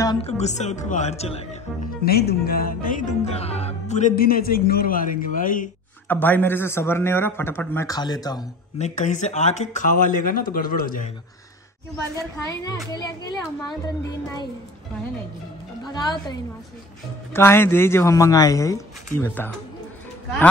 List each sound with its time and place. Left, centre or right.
0.0 s speech: centre
6.0 s a man's voice: centre; by 11.1 s left
12.4 s a man's voice: centre
15.9 s a man's voice: centre